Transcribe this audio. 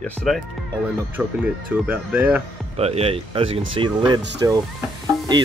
Yesterday. I'll end up chopping it to about there. But yeah, as you can see, the lid still is.